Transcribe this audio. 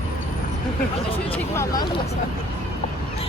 Şöyle çekme Allah'ını seversen.